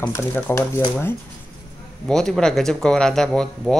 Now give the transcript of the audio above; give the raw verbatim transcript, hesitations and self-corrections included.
Company का cover दिया हुआ है, बहुत ही बड़ा गजब कवर आता है, बहुत बहुत।